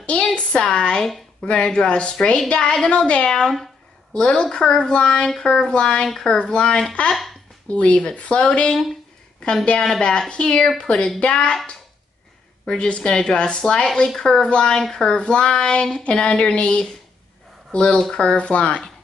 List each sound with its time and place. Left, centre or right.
0.0 s a sound: left
1.4 s a woman's voice: centre
9.8 s a woman's voice: centre
12.6 s a woman's voice: left